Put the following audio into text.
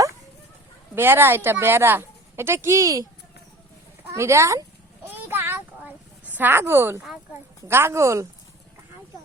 বেড়া, এটা বেড়া। এটা কি মিরান? ছাগল, গাগল।